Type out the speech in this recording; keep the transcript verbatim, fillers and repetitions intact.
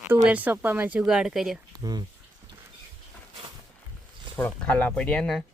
તુવેર સોપામાં જુગાડ કર્યો. હમ થોડા ખાલા પડ્યા ને.